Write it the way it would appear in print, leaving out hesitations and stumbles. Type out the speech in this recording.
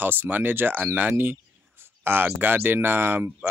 House manager, a nanny, a gardener,